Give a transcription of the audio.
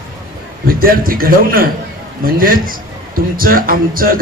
विद्यार्थी घडवणं म्हणजेच तुमचं आमचं.